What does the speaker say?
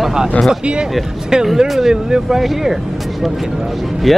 Oh, yeah. They literally live right here. Fucking Yeah.